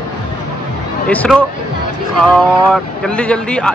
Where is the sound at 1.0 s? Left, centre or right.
Centre.